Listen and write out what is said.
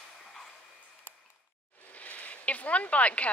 If one bike